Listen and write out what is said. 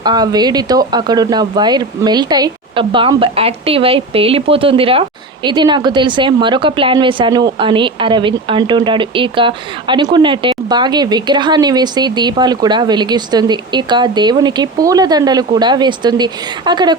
ఆ వేడితో అక్కడున్న వైర్ మెల్ట్ అయి బాంబ్ యాక్టివ్ అయి పేలిపోతుందిరా. ఇది నాకు తెలిసే మరొక ప్లాన్ వేశాను అని అరవింద్ అంటుంటాడు. ఇక అనుకున్నట్టే బాగి విగ్రహాన్ని వేసి దీపాలు కూడా వెలిగిస్తుంది. ఇక దేవునికి పూలదండలు కూడా వేస్తుంది. అక్కడ.